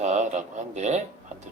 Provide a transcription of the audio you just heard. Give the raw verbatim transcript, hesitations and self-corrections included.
라고 하는데 반대로.